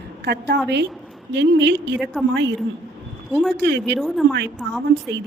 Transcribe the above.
கர்த்தாவே, என்மேல் இரக்கமாயிரும். உமக்கு விரோதமாய் பாவம் செய்தேன்.